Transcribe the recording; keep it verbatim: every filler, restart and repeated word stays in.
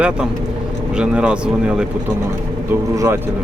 Там вже не раз дзвонили по тому догружателю.